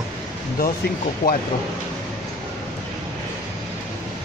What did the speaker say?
254.